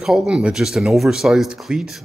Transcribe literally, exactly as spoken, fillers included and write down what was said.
Call them. It's just an oversized cleat.